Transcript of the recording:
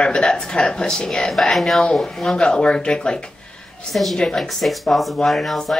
But that's kind of pushing it. But I know one girl at work drank like, she said she drank like 6 bottles of water, and I was like,